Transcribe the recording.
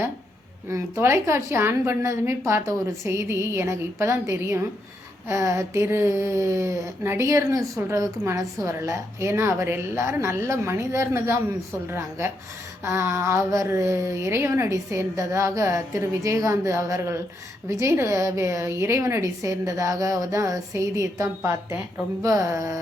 தொலைக்காட்சி ஆன் பண்ணதுமே பார்த்த ஒரு செய்தி எனக்கு இப்போ தான் தெரியும். திரு நடிகர்னு சொல்கிறதுக்கு மனசு வரலை. ஏன்னா அவர் எல்லாரும் நல்ல மனிதர்னு தான் சொல்கிறாங்க. அவர் இறைவனடி சேர்ந்ததாக, திரு விஜயகாந்த் அவர்கள் இறைவனடி சேர்ந்ததாக தான் செய்தியை தான் பார்த்தேன். ரொம்ப.